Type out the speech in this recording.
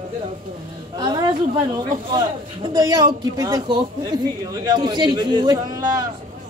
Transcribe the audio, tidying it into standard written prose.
Agarra su palo. No ya okipe te ko. Toucher jouer. Là.